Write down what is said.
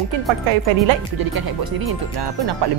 Mungkin pakai fairy light untuk jadikan headboard sendiri untuk apa, nampak lebih.